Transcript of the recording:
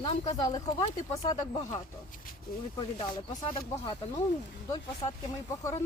Нам казали, ховайте, посадок багато. Відповідали, посадок багато. Ну, вдоль посадки ми і похоронили.